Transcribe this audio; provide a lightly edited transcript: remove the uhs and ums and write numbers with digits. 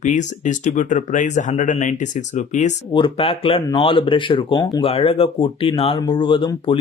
Distributor price ₹196. ஒரு பேக்ல 4 brush இருக்கும். உங்க அழகை கூட்டி நாள் முழுவதும்.